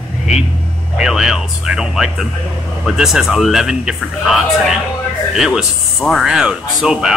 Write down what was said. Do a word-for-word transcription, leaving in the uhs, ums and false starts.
Hate pale ales. I don't like them. But this has eleven different hops in it, and it was far out. So bad.